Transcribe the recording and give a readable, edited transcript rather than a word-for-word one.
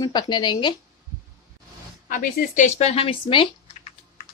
Minute पकने देंगे। अब इसी स्टेज पर हम इसमें।